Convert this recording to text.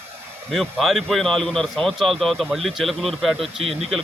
మేము పారిపోయి 4.5 సంవత్సరాల తర్వాత మళ్ళీ చిలకలూరుపేట వచ్చి ఎన్నికల.